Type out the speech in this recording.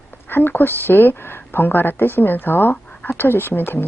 한 코씩 번갈아 뜨시면서 합쳐주시면 됩니다.